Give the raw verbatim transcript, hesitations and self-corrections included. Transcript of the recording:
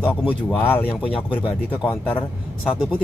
Aku mau jual yang punya aku pribadi ke konter, satu pun.